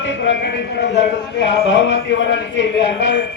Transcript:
ప్రకటించడం జరుగుతుంది. ఆ బహుమతి ఇవ్వడానికి మీ అందరూ.